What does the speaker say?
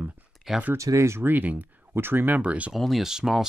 After today's reading, which remember is only a small